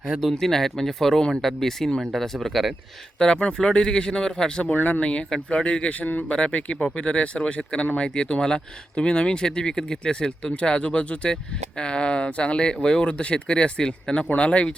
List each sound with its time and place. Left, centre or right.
0.1 s speech: centre
3.2 s speech: centre
4.7 s speech: left
6.7 s speech: centre
7.0 s speech: left